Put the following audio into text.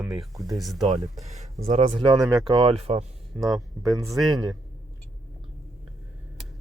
Них кудись далі. Зараз глянемо, яка Альфа на бензині.